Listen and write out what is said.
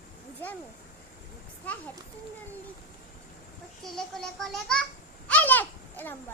বুঝে আমি লিখছে হেবি সুন্দর লিখ। হচ্ছে লেখো লেখো লেখো, এই লেখ এরম।